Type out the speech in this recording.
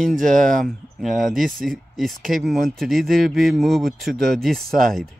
Means this escapement little bit move to the this side.